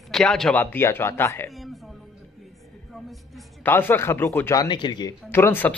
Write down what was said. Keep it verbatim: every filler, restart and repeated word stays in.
क्या जवाब दिया जाता है। Claims all over the place. They promise district ताज़ा खबरों को जानने के लिए तुरंत।